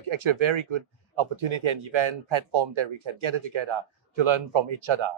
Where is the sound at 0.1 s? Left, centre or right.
Right.